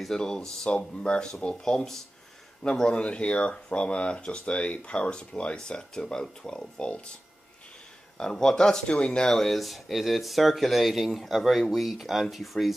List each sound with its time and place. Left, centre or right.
0.2 s speech: left
8.2 s speech: centre
9.3 s speech: centre